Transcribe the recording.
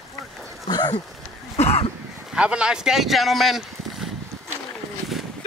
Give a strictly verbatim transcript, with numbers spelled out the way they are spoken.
Have a nice day, gentlemen.